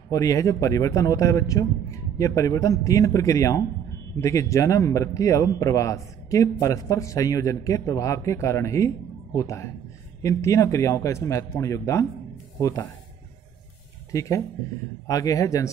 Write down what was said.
और यह जो परिवर्तन होता है बच्चों, यह परिवर्तन तीन प्रक्रियाओं, देखिए जन्म, मृत्यु एवं प्रवास के परस्पर संयोजन के प्रभाव के कारण ही होता है। इन तीनों क्रियाओं का इसमें महत्वपूर्ण योगदान होता है। ठीक है, आगे है।